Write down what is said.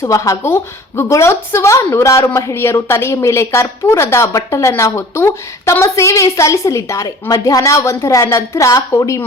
ಹಾಗೂ ಗುಗ್ಗುಳೋತ್ಸವ. ನೂರಾರು ಮಹಿಳೆಯರು ತಲೆಯ ಮೇಲೆ ಕರ್ಪೂರದ ಬಟ್ಟಲನ್ನ ಹೊತ್ತು ತಮ್ಮ ಸೇವೆ ಸಲ್ಲಿಸಲಿದ್ದಾರೆ. ಮಧ್ಯಾಹ್ನ 1ರ ನಂತರ ಕೋಡಿ.